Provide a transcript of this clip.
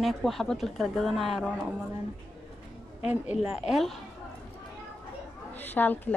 Kuwa xabad la kala gadanaya roona umaleyna M ilaa L shaalki.